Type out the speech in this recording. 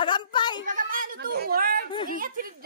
Agampay. Ano two words? Iya.